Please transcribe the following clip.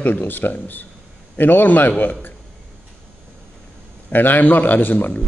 Those times in all my work. And I am not R.S.N. Mandal.